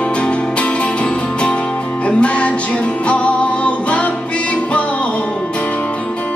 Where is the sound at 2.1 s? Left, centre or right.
Left.